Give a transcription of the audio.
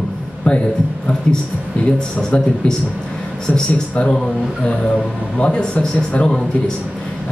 Поэт, артист, певец, создатель песен. Со всех сторон он молодец, со всех сторон он интересен.